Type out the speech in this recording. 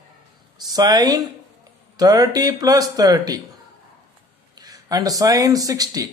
Sine 30 plus 30 and sine 60.